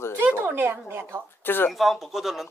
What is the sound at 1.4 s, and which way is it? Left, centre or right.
Speech, left.